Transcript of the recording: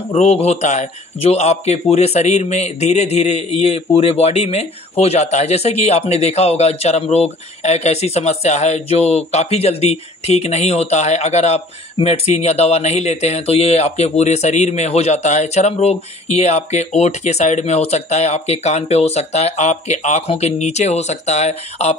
रोग होता है जो आपके पूरे शरीर में धीरे धीरे ये पूरे बॉडी में हो जाता है। जैसे कि आपने देखा होगा, चर्म रोग एक ऐसी समस्या है जो काफ़ी जल्दी ठीक नहीं होता है। अगर आप मेडिसिन या दवा नहीं लेते हैं तो ये आपके पूरे शरीर में हो जाता है। चर्म रोग ये आपके ओठ के साइड में हो सकता है, आपके कान पे हो सकता है, आपके आँखों के नीचे हो सकता है, आप।